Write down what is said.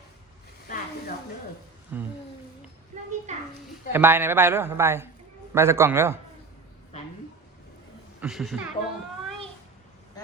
ป้าที่ดอกเด้อ นาริตะ บ๊ายบายนะบ๊ายบายเลยบ๊ายบายบายสกล่องเร็ว ฝัน ตาน้อย